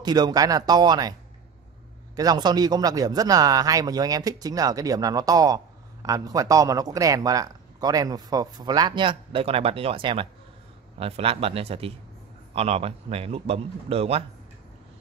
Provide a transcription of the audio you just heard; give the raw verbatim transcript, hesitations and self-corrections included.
Thì được một cái là to này. Cái dòng Sony có một đặc điểm rất là hay mà nhiều anh em thích, chính là cái điểm là nó to. À không phải to mà nó có cái đèn mà ạ. Có đèn flash nhá. Đây con này bật lên cho bạn xem này. Đây, flash bật lên chờ tí. On off ấy. Này nút bấm đờ quá.